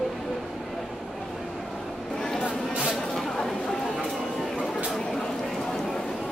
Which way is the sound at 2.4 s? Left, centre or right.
Right.